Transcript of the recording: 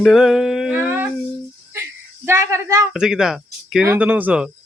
যা করে যা। আচ্ছা, কিতা কে নিমন্ত্রণ করছো?